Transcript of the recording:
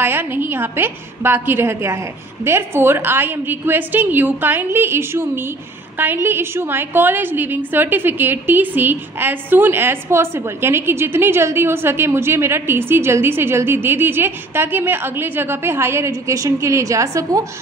नहीं यहाँ पे बाकी रह गया है। Therefore I am requesting you kindly issue my college leaving certificate TC as soon as possible, यानी कि जितनी जल्दी हो सके मुझे मेरा TC जल्दी से जल्दी दे दीजिए ताकि मैं अगले जगह पे हायर एजुकेशन के लिए जा सकूं।